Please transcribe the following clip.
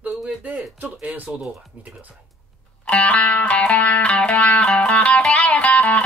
た上で、ちょっと演奏動画見てください。